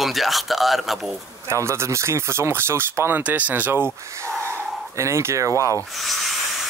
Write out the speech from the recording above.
Komt die echte aard naar boven. Ja, omdat het misschien voor sommigen zo spannend is en zo in één keer wauw.